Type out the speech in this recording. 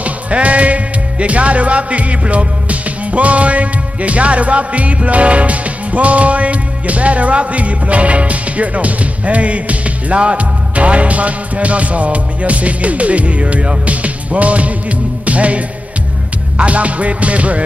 Hey, you gotta have the plug, boy. You gotta have the plug, boy. You better have the plug. You know, hey, Lord, I'm on tenor, so me a sing in the area, boy. Hey, along with me.